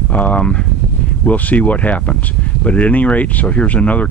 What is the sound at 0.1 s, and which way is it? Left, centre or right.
Speech, left.